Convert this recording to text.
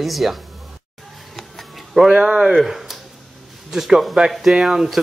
Easier. Rightio, just got back down to